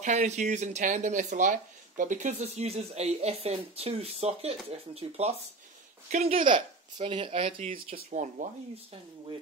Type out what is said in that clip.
Planning to use in tandem SLI, but because this uses a FM2 socket, FM2 Plus, couldn't do that. So I had to use just one. Why are you standing weird?